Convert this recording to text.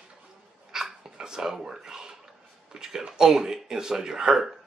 That's how it works. But you got to own it inside your heart.